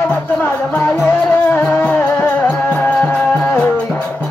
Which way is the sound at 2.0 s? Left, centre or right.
Left.